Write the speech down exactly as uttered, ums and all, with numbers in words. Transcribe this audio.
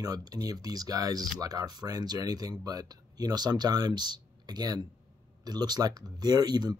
You know, any of these guys is like our friends or anything, but you know, sometimes again, it looks like they're even